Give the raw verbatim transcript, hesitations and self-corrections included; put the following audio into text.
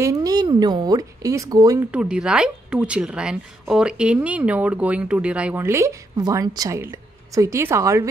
Any node is going to derive two children or any node going to derive only one child. So it is always.